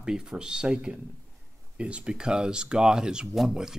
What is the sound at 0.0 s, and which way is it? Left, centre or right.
Speech, centre.